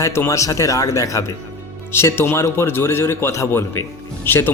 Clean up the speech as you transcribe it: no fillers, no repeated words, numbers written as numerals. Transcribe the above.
তোমার সাথে রাগ দেখাবে, সে তোমার উপর জোরে জোরে কথা বলবে, সে।